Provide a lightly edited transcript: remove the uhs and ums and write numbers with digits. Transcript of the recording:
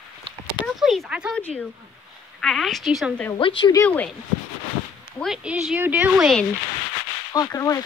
Girl, please, I told you. I asked you something. What you doing? What is you doing? Walking away.